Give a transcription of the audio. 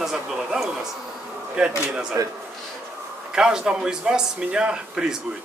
Назад было, да, у нас? 5 дней назад. Каждому из вас с меня приз будет.